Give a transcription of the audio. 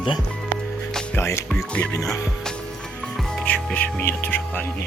Gayet büyük bir bina. Küçük bir minyatür halini.